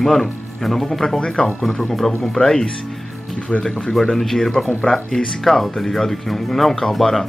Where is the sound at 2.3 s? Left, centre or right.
Centre.